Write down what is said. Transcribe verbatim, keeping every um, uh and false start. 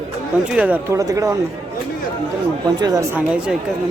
पंचवीस हजार. थोडं तिकडं हो ना. मित्रांनो, पंचवीस हजार सांगायचे एकच.